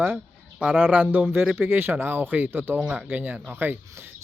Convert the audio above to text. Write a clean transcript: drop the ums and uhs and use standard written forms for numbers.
Para random verification. Ah, okay, totoo nga, ganyan. Okay.